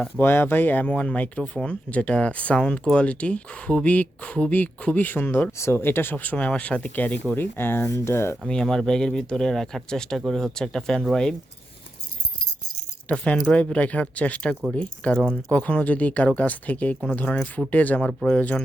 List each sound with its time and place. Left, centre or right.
0.2 s speech: left
5.0 s speech: left
6.3 s speech: left
7.3 s speech: left
8.6 s speech: centre
13.1 s speech: left